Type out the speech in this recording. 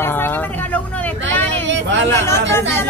Que me regaló uno de Clarence. Y el otro.